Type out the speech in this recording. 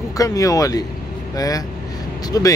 O caminhão ali, né? Tudo bem.